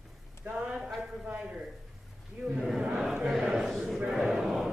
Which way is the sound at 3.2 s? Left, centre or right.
Centre.